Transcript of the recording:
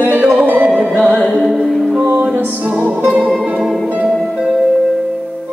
Telón al corazón.